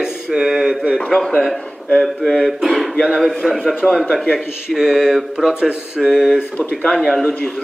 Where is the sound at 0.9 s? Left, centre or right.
Centre.